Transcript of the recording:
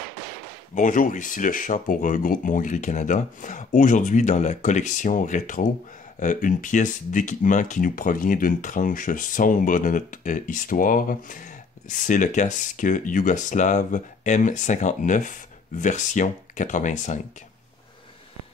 Bonjour, ici le chat pour Groupe Montgris Canada. Aujourd'hui, dans la collection rétro, une pièce d'équipement qui nous provient d'une tranche sombre de notre histoire. C'est le casque yougoslave M59 version 85.